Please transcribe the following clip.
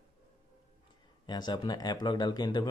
यहाँ से अपना ऐप लॉक डाल के इंटरफेस।